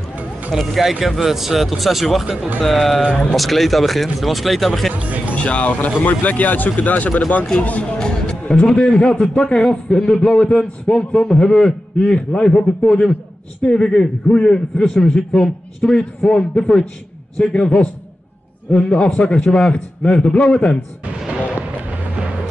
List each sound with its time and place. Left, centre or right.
0.5 s a man's voice: centre
4.9 s speech: right
5.3 s speech: left
5.7 s speech: left
7.1 s speech: left
8.0 s a man's voice: centre
11.2 s a man's voice: centre